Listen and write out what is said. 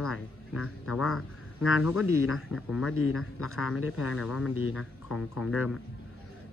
ไหร่นะ แต่ว่างานเขาก็ดีนะเนี่ยผมว่าดีนะ ราคาไม่ได้แพงแต่ว่ามันดีนะของเดิมอะ